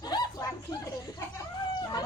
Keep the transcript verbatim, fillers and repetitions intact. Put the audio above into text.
ความคิดเห็น